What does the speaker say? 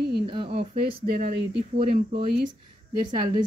In office there are 84 employees. Their salaries.